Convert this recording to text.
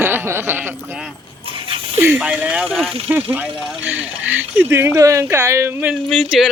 นะ ไปแล้วนะ ไปแล้วนะเนี่ย คิดถึงตัวร่างกายไม่เจอ